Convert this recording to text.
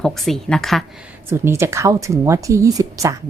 64 นะคะ สูตรนี้จะเข้าถึงงวดที่ 23